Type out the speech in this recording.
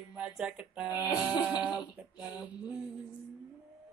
Aja ketep, ketep.